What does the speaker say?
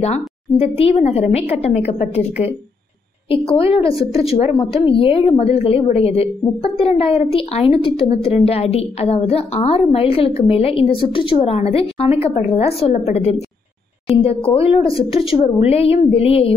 தான் இந்த தீவு நகரமே கட்டமைக்கப்பட்டிருக்கு. இக்கோயிலோட சுற்றுச்சுவர் மொத்தம் 7 மதில்களை உடையது. 32,592 அடி, அதாவது 6 மைல்களுக்கு மேல இந்த சுற்றுச்சுவரானது அமைக்கப்படுறதா சொல்லப்படுது. இந்த கோயிலோட சுற்றுச்சுவர் உள்ளேயும் வெளியேயும்